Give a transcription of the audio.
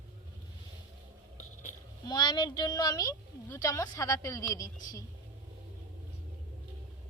ময়ামের জন্য আমি 2 চামচ সাদা তেল দিয়ে দিচ্ছি।